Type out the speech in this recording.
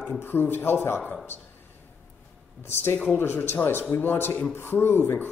Improved health outcomes. The stakeholders are telling us we want to improve and